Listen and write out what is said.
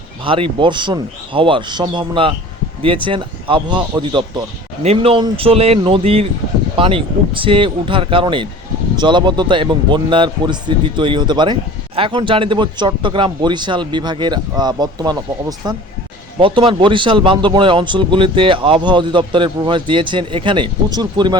ভারী বর্ষণ হওয়ার সম্ভাবনা দিয়েছেন আবহাওয়া অধিদপ্তর। নিম্ন অঞ্চলে নদীর পানি উপচে ওঠার কারণে জলাবদ্ধতা এবং বন্যার পরিস্থিতি তৈরি হতে পারে। এখন জানিয়ে দেব চট্টগ্রাম বরিশাল বিভাগের বর্তমান অবস্থান। বর্তমান বরিশাল বান্দরবনের অঞ্চলগুলিতে আবহাওয়া অধিদপ্তরের পূর্বাভাস দিয়েছেন, এখানে প্রচুর পরিমাণ।